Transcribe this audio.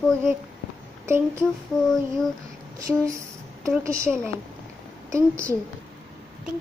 For you choose Turkish Airlines. Thank you.